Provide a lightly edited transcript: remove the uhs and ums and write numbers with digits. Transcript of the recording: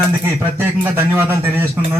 ప్రత్యేకంగా ధన్యవాదాలు తెలియజేసుకున్నాను.